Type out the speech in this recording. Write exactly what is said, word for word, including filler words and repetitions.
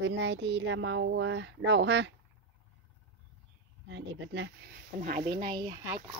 Bên này thì là màu đỏ ha. Để bật nè, mình hái bên này hai trái.